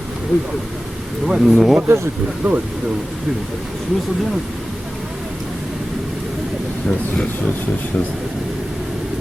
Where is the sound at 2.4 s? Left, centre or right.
Right.